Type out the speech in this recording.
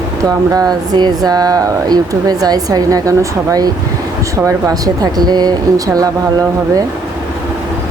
তো আমরা যে যা ইউটিউবে যাই ছাড়ি না কেন, সবাই সবার পাশে থাকলে ইনশাল্লাহ ভালো হবে।